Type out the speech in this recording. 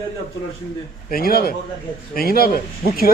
Yaptılar şimdi. Engin abi. Engin abi bu kira.